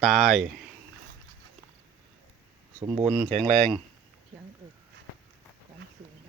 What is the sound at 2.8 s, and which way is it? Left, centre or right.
Speech, centre.